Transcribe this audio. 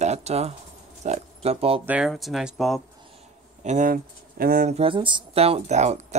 That bulb there, it's a nice bulb. And then presents, that